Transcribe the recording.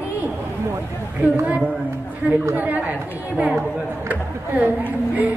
คือว่าฉันรักพี่แบบ เออ